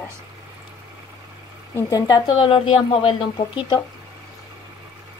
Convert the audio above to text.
Intentad todos los días moverlo un poquito.